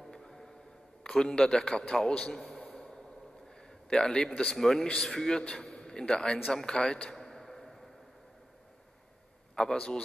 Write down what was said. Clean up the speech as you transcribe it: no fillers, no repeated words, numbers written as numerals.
Gründer der Kartausen, der ein Leben des Mönchs führt in der Einsamkeit, aber so